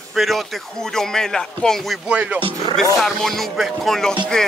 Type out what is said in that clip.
Pero te juro me las pongo y vuelo. Desarmo nubes con los dedos.